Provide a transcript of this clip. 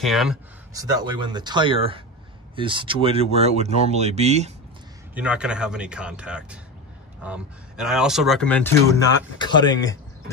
Can, so that way when the tire is situated where it would normally be, you're not going to have any contact. And I also recommend too not cutting.